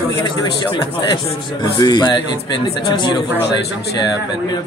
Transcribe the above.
We got to do a show about this. Indeed. But it's been such a beautiful relationship, and